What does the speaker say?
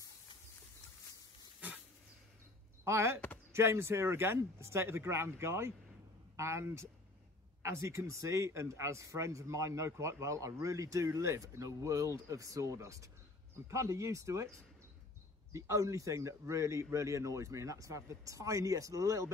Hi, James here again, the State of the Ground guy. And as you can see, and as friends of mine know quite well, I really do live in a world of sawdust. I'm kind of used to it. The only thing that really, really annoys me, and that's to have the tiniest little bit